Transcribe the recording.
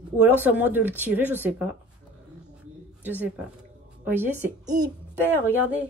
Ou alors c'est à moi de le tirer, je sais pas. Je sais pas. Vous voyez, c'est hyper, regardez.